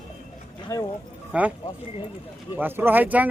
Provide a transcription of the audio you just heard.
हा, वासरू आहे चांगलं.